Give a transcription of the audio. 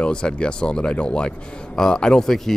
Has had guests on that I don't like. I don't think he